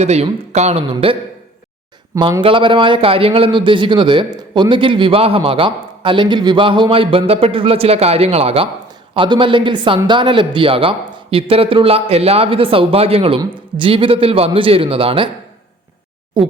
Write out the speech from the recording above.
സാധ്യതയും കാണുന്നുണ്ട്. മംഗളപരമായ കാര്യങ്ങൾ എന്നുദ്ദേശിക്കുന്നത് ഒന്നുകിൽ വിവാഹമാകാം, അല്ലെങ്കിൽ വിവാഹവുമായി ബന്ധപ്പെട്ടിട്ടുള്ള ചില കാര്യങ്ങളാകാം, അതുമല്ലെങ്കിൽ സന്താനലബ്ധിയാകാം. ഇത്തരത്തിലുള്ള എല്ലാവിധ സൗഭാഗ്യങ്ങളും ജീവിതത്തിൽ വന്നു ചേരുന്നതാണ്.